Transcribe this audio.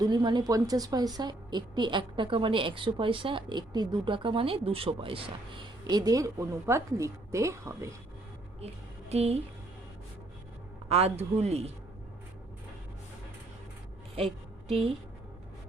আধুলি মানে 50 পয়সা, একটি 1 টাকা মানে 100 পয়সা, একটি 2 টাকা মানে 200 পয়সা। এদের অনুপাত লিখতে হবে। একটি আধুলি, একটি।